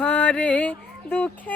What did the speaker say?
ঘরে দুঃখে।